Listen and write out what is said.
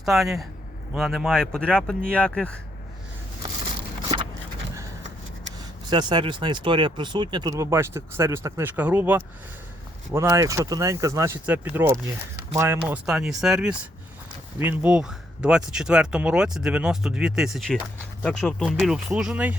Стані. Вона не має подряпин ніяких. Вся сервісна історія присутня. Тут ви бачите, сервісна книжка груба. Вона, якщо тоненька, значить, це підробні. Маємо останній сервіс. Він був у 2024 році, 92 тисячі. Так що автомобіль обслужений.